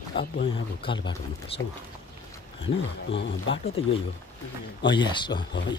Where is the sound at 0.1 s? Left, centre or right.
Left.